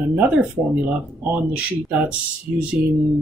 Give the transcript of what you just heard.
Another formula on the sheet that's using